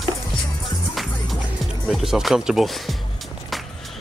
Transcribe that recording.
Make yourself comfortable.